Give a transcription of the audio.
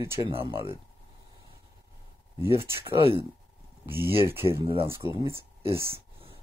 չեն համարել։ Եվ չկա երգեր նրանց կողմից այս։